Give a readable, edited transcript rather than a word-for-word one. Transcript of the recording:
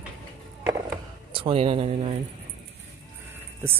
$29.99. This